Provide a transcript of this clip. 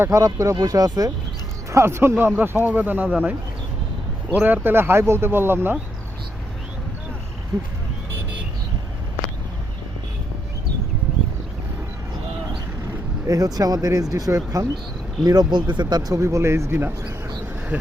খারাপ করে বসে আছে, তার জন্য আমরা সমবেদনা জানাই। ওরে আর তাহলে হাই বলতে বললাম না। এই হচ্ছে আমাদের এইচডি শোয়েব খান। নীরব বলতেছে তার ছবি বলে এইচডি না।